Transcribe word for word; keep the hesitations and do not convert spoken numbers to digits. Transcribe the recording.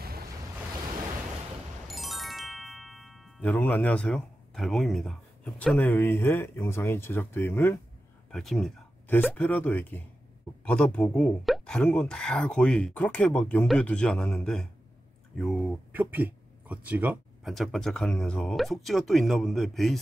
여러분 안녕하세요, 달봉입니다. 협찬에 의해 영상이 제작되임을 밝힙니다. 데스페라도 에기 받아보고 다른 건 다 거의 그렇게 막 염두에 두지 않았는데 요 표피 겉지가 반짝반짝하는 녀석, 속지가 또 있나 본데 베이스.